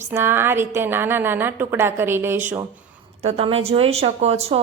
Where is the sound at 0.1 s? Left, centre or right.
Centre.